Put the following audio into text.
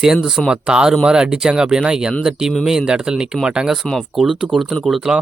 சேர்ந்து சும்மா தாறுமாறு அடித்தாங்க அப்படின்னா எந்த டீமுமே இந்த இடத்துல நிற்க மாட்டாங்க. சும்மா கொளுத்து கொளுத்துன்னு கொளுத்தலாம்.